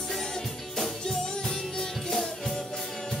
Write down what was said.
Join the caravan.